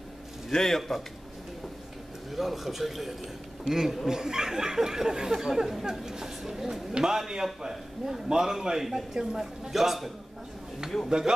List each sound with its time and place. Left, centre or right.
0.5 s speech: centre
2.3 s a man's voice: centre
6.9 s a man's voice: right; by 10.1 s centre
11.1 s a man's voice: right